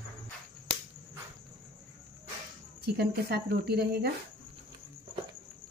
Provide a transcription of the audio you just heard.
Chicken के साथ रोटी रहेगा।